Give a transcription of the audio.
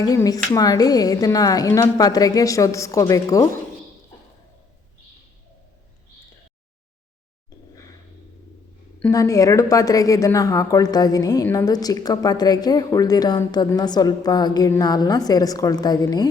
Mix ಮಾಡಿ ಇದನ್ನು ಇನ್ನೊಂದು ಪಾತ್ರೆಗೆ ಶೋಧಿಸ್ಕೋಬೇಕು. ನಾನು ಎರಡು ಪಾತ್ರೆಗೆ ಇದನ್ನು ಹಾಕ್ಕೊಳ್ತಾ ಇದ್ದೀನಿ. ಇನ್ನೊಂದು ಚಿಕ್ಕ ಪಾತ್ರೆಗೆ ಉಳಿದಿರೋ ಅಂಥದ್ದನ್ನ ಸ್ವಲ್ಪ ಗಿಣ್ಣು ಹಾಲನ್ನ ಸೇರಿಸ್ಕೊಳ್ತಾ ಇದ್ದೀನಿ.